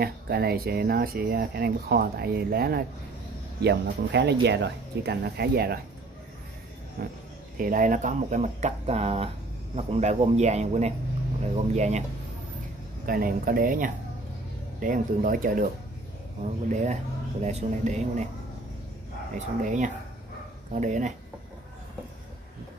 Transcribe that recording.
Cây này nó sẽ khả năng bứt hoa, tại vì lá nó dòng nó cũng khá là già rồi, chỉ cành nó khá già rồi. Thì đây nó có một cái mặt cắt, nó cũng đã gom da nha quý anh em, đã gom da nha. Cây này cũng có đế nha, đế cũng tương đối chơi được. Có đế đây, đây xuống đây đế của em, đây xuống đế nha, có đế này.